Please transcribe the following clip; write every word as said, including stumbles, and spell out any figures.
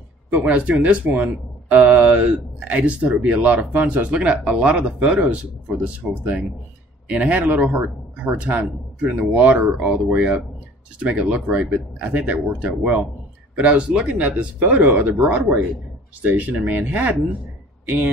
But when I was doing this one, uh, I just thought it would be a lot of fun. So I was looking at a lot of the photos for this whole thing, and I had a little hard, hard time putting the water all the way up just to make it look right, but I think that worked out well. But I was looking at this photo of the Broadway station in Manhattan, and